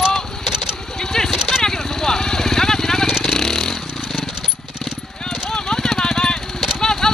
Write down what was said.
きっちりしっかり上げろ、そこは。流せ流せ。いや、もうもうちょい前前。今。